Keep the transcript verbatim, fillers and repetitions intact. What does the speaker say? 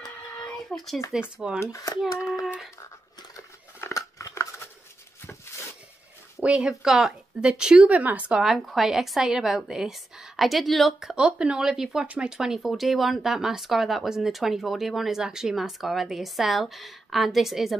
Which is this one here. We have got the Tube It mascara. I'm quite excited about this. I did look up, and all of you've watched my twenty-four day one, that mascara that was in the twenty-four day one is actually a mascara they sell, and this is a